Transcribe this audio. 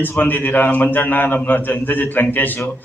ಬಂದಿದ್ದೀರಾ, ನಮ್ಮ ಮಂಜಣ್ಣ, ನಮ್ಮ ಇಂದ್ರಜಿತ್ ಲಂಕೇಶು.